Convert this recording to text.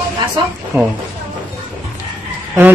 Aso? Oo. Ano?